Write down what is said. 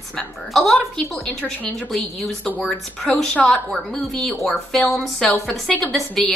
Member. A lot of people interchangeably use the words ProShot or movie or film, so for the sake of this video,